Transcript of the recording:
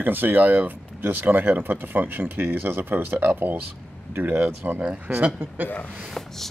You can see I have just gone ahead and put the function keys as opposed to Apple's doodads on there. Yeah.